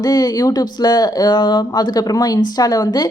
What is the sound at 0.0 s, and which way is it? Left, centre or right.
A woman's voice, left.